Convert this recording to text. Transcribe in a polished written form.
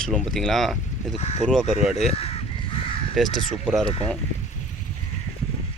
சொல்லுவோம் பார்த்தீங்களா, இது பொருவா கருவாடு. டேஸ்ட்டு சூப்பராக இருக்கும்.